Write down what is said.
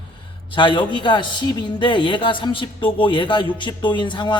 자, 여기가 10인데 얘가 30도고 얘가 60도인 상황.